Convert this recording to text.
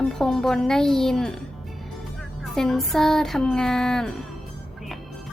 ำโพงบนได้ยิน เซ็นเซอร์ทำงาน